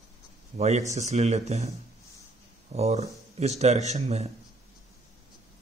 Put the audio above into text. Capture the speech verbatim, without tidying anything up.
Y axis ले लेते हैं और इस डायरेक्शन में।